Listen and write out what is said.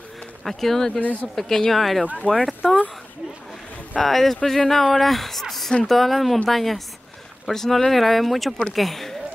Aquí es donde tienen su pequeño aeropuerto. Ay, después de una hora en todas las montañas. Por eso no les grabé mucho porque